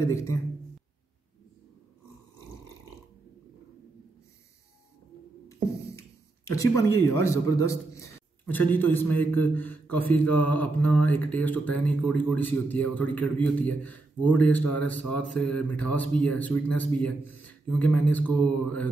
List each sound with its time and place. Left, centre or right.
0.1 s a man's voice: centre
6.4 s a man's voice: centre